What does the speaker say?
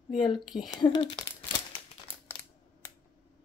Wielki.